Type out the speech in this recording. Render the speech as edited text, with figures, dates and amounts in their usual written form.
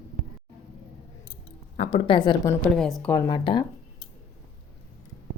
అప్పుడు పెసర పునుకులు వేసుకోవాలన్నమాట.